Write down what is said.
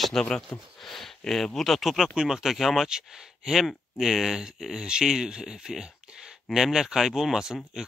Dışında bıraktım. Burada toprak koymaktaki amaç hem nemler kaybolmasın.